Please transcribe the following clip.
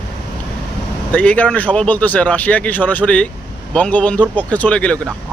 তাই এই কারণে সবাই বলতেছে রাশিয়া কি সরাসরি বঙ্গবন্ধুর পক্ষে চলে গেল কিনা।